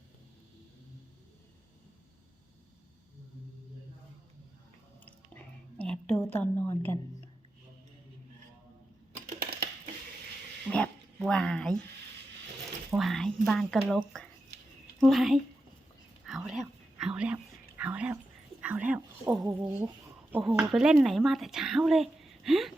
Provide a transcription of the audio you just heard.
แอบดูตอนนอนกัน แบบหวาย หวายบ้านกะลก หวาย เอาแล้ว เอาแล้ว เอาแล้ว เอาแล้ว โอ้โห โอ้โห ไปเล่นไหนมาแต่เช้าเลย ฮะ